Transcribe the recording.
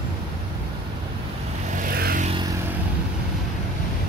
(no speech)